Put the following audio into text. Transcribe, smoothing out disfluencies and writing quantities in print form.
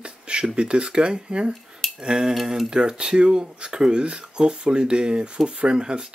Should be this guy here. And there are two screws. Hopefully the full frame has